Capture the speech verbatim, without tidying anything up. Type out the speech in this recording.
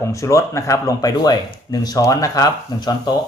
ผงชูรสนะครับลงไปด้วย หนึ่ง ช้อนนะครับ หนึ่ง ช้อนโต๊ะ